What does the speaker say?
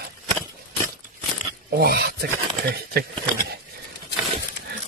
哇，这个可以，这个可以。